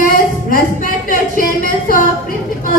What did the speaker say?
Respected Chairman Sir, Principal.